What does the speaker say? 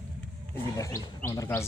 এই যে দেখেন আমাদের গাছ।